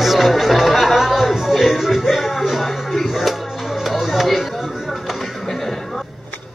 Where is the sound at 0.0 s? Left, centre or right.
Centre.